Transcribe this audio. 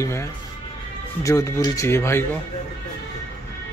में जोधपुरी चाहिए भाई को।